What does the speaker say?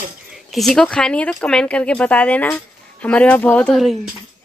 किसी को खानी है तो कमेंट करके बता देना, हमारे वहाँ बहुत हो रही है।